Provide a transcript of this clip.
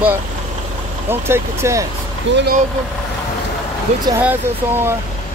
But don't take a chance. Pull over, put your hazards on.